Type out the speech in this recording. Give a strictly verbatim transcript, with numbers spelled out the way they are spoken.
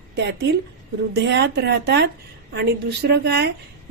त्यातील हृदयात राहतात. आणि दुसरं काय?